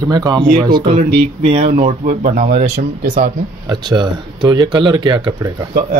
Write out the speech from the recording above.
में काम ये टोटल एंटीक में है, नोट बना हुआ है रेशम के साथ में। अच्छा, तो ये कलर क्या कपड़े का?